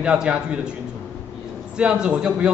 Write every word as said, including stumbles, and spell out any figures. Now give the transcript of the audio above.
掉家具的群组，这样子我就不用。